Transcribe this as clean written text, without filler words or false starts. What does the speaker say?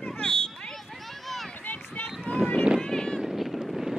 Right? And then step forward and win it.